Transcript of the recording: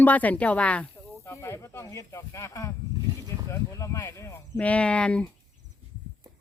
บ่สันเจ้าว่า ต่อไปไม่ต้องเฮ็ดดอกนะที่เป็นสวนผลไม้เลยหมอง แมน